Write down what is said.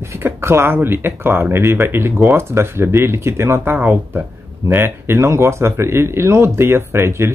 Fica claro ali, é claro, né? Ele gosta da filha dele que tem nota alta, né? Ele não gosta da Fred, ele não odeia a Fred, ele